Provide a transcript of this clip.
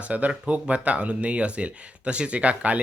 सदर ठोक भत्ता अनुज्ञेय असेल. तसेच एका.